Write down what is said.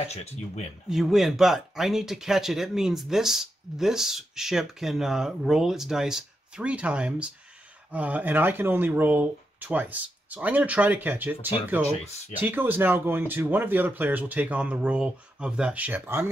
Catch it, you win. You win, but I need to catch it. It means this ship can roll its dice 3 times, and I can only roll twice. So I'm going to try to catch it. Tycho is now going to, one of the other players will take on the role of that ship.